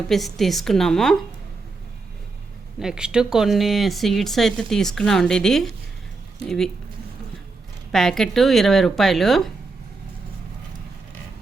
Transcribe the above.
Rupees తీసుకున్నాము. Next కొన్ని seeds అయితే తీసుకున్నామండి. ఇవి ప్యాకెట్ 20 రూపాయలు.